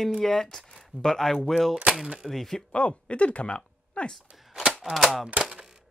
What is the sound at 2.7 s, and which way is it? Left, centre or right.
Speech, left.